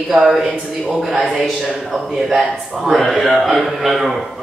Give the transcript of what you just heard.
Go into the organization of the events behind it. Yeah, I don't.